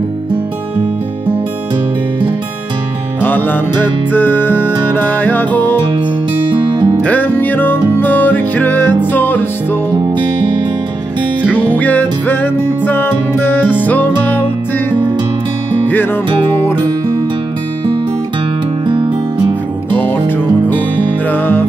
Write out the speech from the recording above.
Alla nätterna jag gått hem genom mörkret har du stått, troget väntande som alltid genom åren. Från 1800.